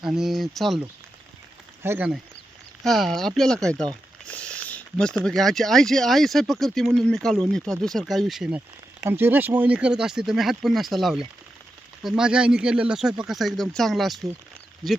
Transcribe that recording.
आणि चाललो, आहे का नाही? हां, आपल्याला काय ताव मस्तपैकी आईची आई स्वयंपाक करते म्हणून मी कालवून नेतो, दुसरा काही विषय नाही. आमची रेशमावहिनी करत असते तर मी हात पण नसता लावला, पण माझ्या आईने केलेला स्वयंपाक कसा एकदम चांगला असतो. जे.